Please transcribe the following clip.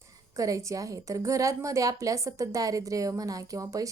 करायची आहे. तर घरामध्ये आपल्या सतत दारिद्र्य म्हणा किंवा पैसे.